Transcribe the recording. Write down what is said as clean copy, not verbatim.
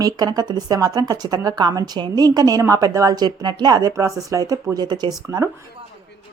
మీకు కనుక తెలిస్తే మాత్రం ఖచ్చితంగా కామెంట్ చేయండి. ఇంకా నేను మా పెద్దవాళ్ళు చెప్పినట్లే అదే ప్రాసెస్లో అయితే పూజ అయితే చేసుకున్నారు.